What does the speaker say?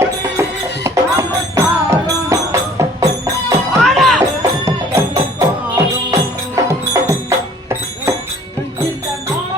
நமஸ்காரம். இந்த.